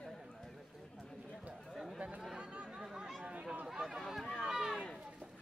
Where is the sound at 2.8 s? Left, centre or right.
Centre.